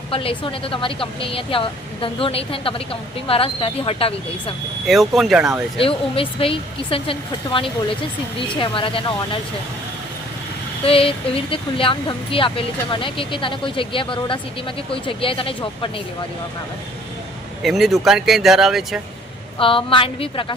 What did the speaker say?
પર લેશો ને તો તમારી કંપની અહીંયાથી ધંધો નહીં થાય ને તમારી કંપની મારા ત્યાંથી હટાવી દઈશ એમ. એવું કોણ જણાવે છે? એવું ઉમેશભાઈ કિશનચંદ ખટવાણી બોલે છે, સિંધી છે, અમારા ત્યાંના ઓનર છે. તો એ એવી રીતે ખુલ્લેઆમ ધમકી આપેલી છે મને કે તને કોઈ જગ્યાએ બરોડા સિટીમાં કે કોઈ જગ્યાએ તને જોબ પર નહીં લેવા દેવામાં આવે. એમની દુકાન કઈ ધરાવે છે? માંડવી પ્રકાશ.